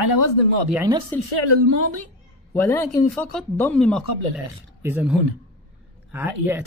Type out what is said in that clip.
على وزن الماضي، يعني نفس الفعل الماضي ولكن فقط ضم ما قبل الآخر. إذا هنا.